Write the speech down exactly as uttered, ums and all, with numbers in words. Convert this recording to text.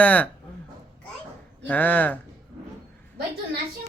हा. बाई, तू नाचशील.